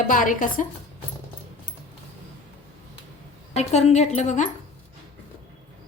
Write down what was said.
बारीक असं बारीक करून घेतलं बघा.